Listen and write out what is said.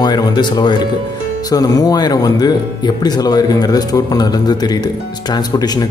3000 வந்து செலவாயிருக்கு. ஸோ அந்த 3000 வந்து எப்படி செலவாயிருக்குங்கிறத ஸ்டோர் பண்ணதுலேருந்து தெரியுது. டிரான்ஸ்போர்ட்டேஷனுக்கு.